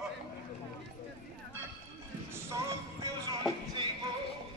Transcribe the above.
Some bills on the table.